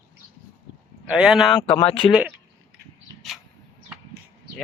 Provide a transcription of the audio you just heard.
Ayan ang kamatsili.